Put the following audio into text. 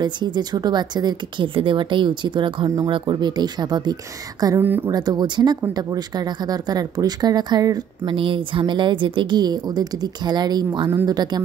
যে ছোটো বাচ্চাদেরকে খেলতে দেওয়াটাই উচিত, ওরা ঘর নোংরা করবে এটাই স্বাভাবিক, কারণ ওরা তো বোঝে না কোনটা পরিষ্কার রাখা দরকার। আর পরিষ্কার রাখার মানে ঝামেলায় যেতে গিয়ে ওদের যদি খেলার এই আনন্দটাকে।